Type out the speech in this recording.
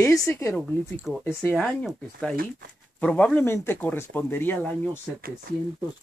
Ese jeroglífico, ese año que está ahí, probablemente correspondería al año 700.